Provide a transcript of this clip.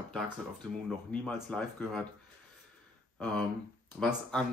Dark Side of the Moon noch niemals live gehört. Was an